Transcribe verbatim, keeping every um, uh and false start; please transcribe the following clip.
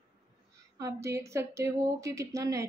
आप देख सकते हो कि कितना।